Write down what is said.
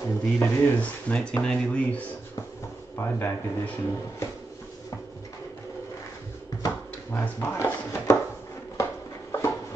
Indeed it is. 1990 Leafs. Buyback edition. Last box.